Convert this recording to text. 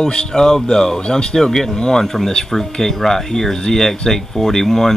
Most of those. I'm still getting one from this fruitcake right here, ZX841.